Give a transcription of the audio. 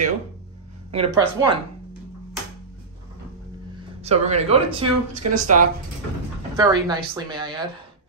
I'm going to press 1. So we're going to go to 2. It's going to stop very nicely, may I add.